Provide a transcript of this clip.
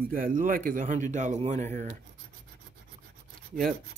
We got, look like it's a $100 winner here. Yep.